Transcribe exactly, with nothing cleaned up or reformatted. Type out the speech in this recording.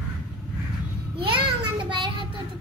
ஏன் அவங்க அந்த பைரஹாத்தோட்டத்துக்கு?